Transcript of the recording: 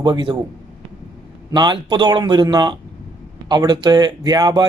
വീതവും 40ഓളം വരുന്ന അവിടുത്തെ വ്യാപാരി.